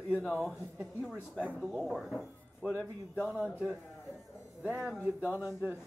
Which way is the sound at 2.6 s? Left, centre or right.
Right.